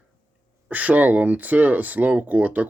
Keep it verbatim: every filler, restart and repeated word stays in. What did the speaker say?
Шалом, це Славко. Так.